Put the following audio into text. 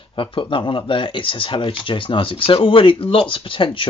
If I put that one up there, it says hello to Jason Isaacs. So already lots of potential.